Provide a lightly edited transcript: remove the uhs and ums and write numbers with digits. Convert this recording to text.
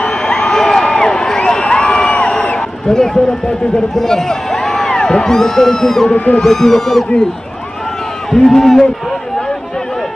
Janasena party తరఫున ప్రతి ఒక్కరికి, ఇక్కడికి వచ్చిన ప్రతి ఒక్కరికి టీవీలో.